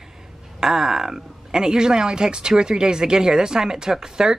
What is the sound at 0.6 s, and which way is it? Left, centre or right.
A woman's voice, centre.